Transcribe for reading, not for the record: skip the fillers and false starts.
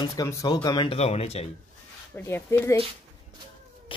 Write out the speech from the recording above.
कम से कम 100 कमेंट तो होने चाहिए। बढ़िया, फिर देख।